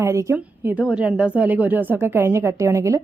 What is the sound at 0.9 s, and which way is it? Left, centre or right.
A woman's voice, centre.